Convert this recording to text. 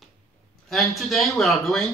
And today we are going